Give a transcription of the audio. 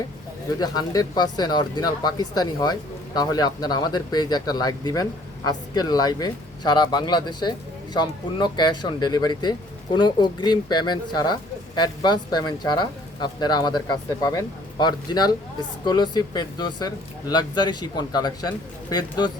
যদি 100% অরিজিনাল পাকিস্তানি হয়, তাহলে আপনারা আমাদের পেজে একটা লাইক দিবেন। আজকের লাইভে সারা বাংলাদেশে সম্পূর্ণ ক্যাশ অন ডেলিভারিতে, কোনো অগ্রিম পেমেন্ট ছাড়া, অ্যাডভান্স পেমেন্ট ছাড়া আপনারা আমাদের কাছ থেকে পাবেন original exclusive ফেরদৌসের luxury chiffon collection. Ferdous.